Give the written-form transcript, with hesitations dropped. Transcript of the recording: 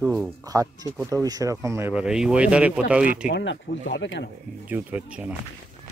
তো খাচ্ছে কোথাওই সেরকম, এবার এই ওয়েদারে কোথাওই ঠিক না খুলতে হবে কেন, জুত হচ্ছে না।